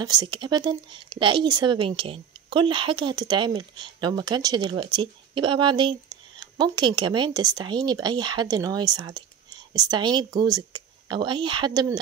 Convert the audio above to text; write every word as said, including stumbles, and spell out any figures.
نفسك أبدا لأي سبب كان، كل حاجة هتتعمل، لو ما كانش دلوقتي يبقى بعدين. ممكن كمان تستعيني بأي حد إن هو يساعدك، استعيني بجوزك أو أي حد من.